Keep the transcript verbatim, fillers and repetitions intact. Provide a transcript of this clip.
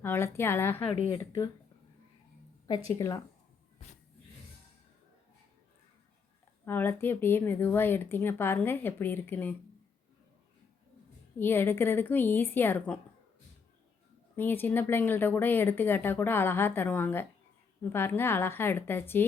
அவ்வளோத்தையும் அழகாக அப்படியே எடுத்து வச்சுக்கலாம். அவ்வளோத்தையும் அப்படியே மெதுவாக எடுத்திங்கன்னா பாருங்கள் எப்படி இருக்குன்னு. எடுக்கிறதுக்கும் ஈஸியாக இருக்கும். நீங்கள் சின்ன பிள்ளைங்கள்ட்ட கூட எடுத்து கேட்டால் கூட அழகாக தருவாங்க. பாருங்கள், அழகாக எடுத்தாச்சு.